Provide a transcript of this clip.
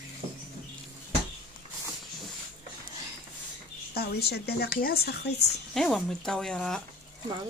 طاوي شاده على قياس اخويتي. ايوا أمي الطاويه راه.